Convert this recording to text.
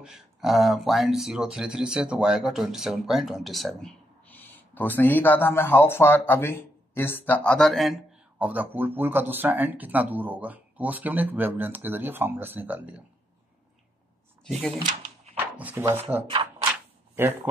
0.033 से, तो वो आएगा 27.27। तो उसने यही कहा था हमें how far away is the other end of the pool, pool का दूसरा एंड कितना दूर होगा, तो उसके हमने एक वेवलेंथ के जरिए फार्मूला से निकाल लिया। ठीक है जी। उसके बाद का 8।